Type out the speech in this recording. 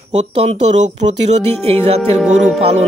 অত্যন্ত রোগ প্রতিরোধী এই জাতের গরু পালন।